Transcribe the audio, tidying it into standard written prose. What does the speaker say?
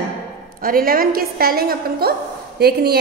और 11 की स्पेलिंग अपन को देखनी है।